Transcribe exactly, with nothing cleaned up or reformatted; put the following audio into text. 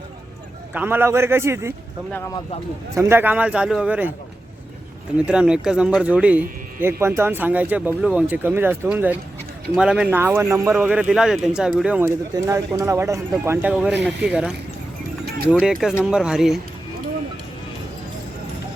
कामाला वगैरे कशी आहे ती? समजा कामाला चालू. समजा कामाला चालू वगैरे. तर मित्रांनो, एकच नंबर जोडी. एक पंचावन्न सांगायचे बबलू भाऊंचे, कमी जास्त होऊन जाईल. तुम्हाला मी नाव, नंबर वगैरे दिला आहे त्यांच्या व्हिडिओमध्ये, तर त्यांना कोणाला वाटत असेल तर कॉन्टॅक्ट वगैरे नक्की करा. जोडी एकच नंबर भारी आहे.